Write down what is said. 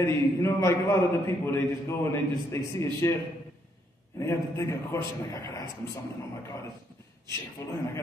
You know, like a lot of the people, they just go and they see a sheikh and they have to think of a question, like, I gotta ask him something. Oh my God, it's Sheikh Fulan, I gotta